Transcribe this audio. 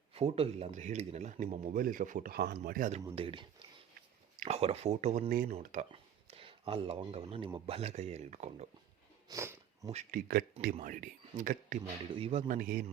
Photo ಇಲ್ಲ ಅಂದರೆ ಹೇಳಿದ್ದೀನಲ್ಲ, ನಿಮ್ಮ ಮೊಬೈಲಿರೋ ಫೋಟೋ ಆನ್ ಮಾಡಿ ಅದ್ರ ಮುಂದೆ ಇಡಿ. ಅವರ ಫೋಟೋವನ್ನೇ ನೋಡ್ತಾ ಆ ಲವಂಗವನ್ನು ನಿಮ್ಮ ಬಲಗೈಯಲ್ಲಿ ಇಟ್ಕೊಂಡು ಮುಷ್ಟಿ ಗಟ್ಟಿ ಮಾಡಿಡಿ, ಗಟ್ಟಿ ಮಾಡಿಡು. ಇವಾಗ ನಾನು ಏನು